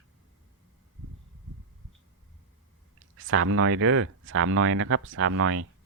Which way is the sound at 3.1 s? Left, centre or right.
Right.